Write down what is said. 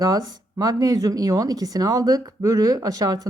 Gaz, magnezyum iyon ikisini aldık. Bölü H artı.